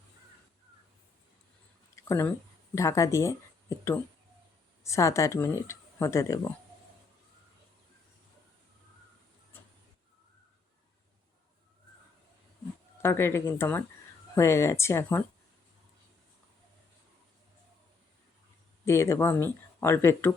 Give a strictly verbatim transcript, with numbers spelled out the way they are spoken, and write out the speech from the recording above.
এখন আমি ঢাকা দিয়ে একটু সাত আট মিনিট হতে দেব। তরকারিটা কিন্তু আমার হয়ে গেছে। এখন দিয়ে দেবো আমি অল্প একটু।